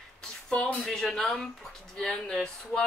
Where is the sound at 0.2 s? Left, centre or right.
Centre.